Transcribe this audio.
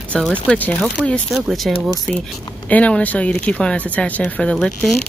So it's glitching. Hopefully it's still glitching. We'll see. And I want to show you the coupon that's attaching for the Lipton.